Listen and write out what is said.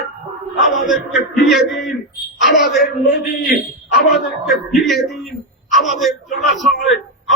আমাদেরকে ফিরিয়ে দিন, আমাদের নদী আমাদেরকে ফিরিয়ে দিন, আমাদের জলাশয়।